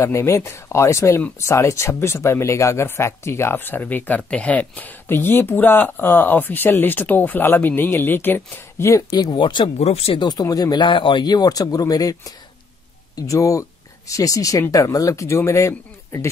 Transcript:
करने में, और इसमें 26.5 रुपए मिलेगा अगर फैक्ट्री का आप सर्वे करते हैं। तो ये पूरा ऑफिशियल लिस्ट तो फिलहाल अभी नहीं है, लेकिन ये एक व्हाट्सएप ग्रुप से दोस्तों मुझे मिला है और ये व्हाट्सएप ग्रुप मेरे जो सीएससी सेंटर, मतलब कि जो मेरे